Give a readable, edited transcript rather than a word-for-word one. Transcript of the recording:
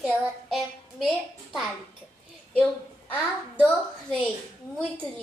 Ela é metálica. Eu adorei, muito linda.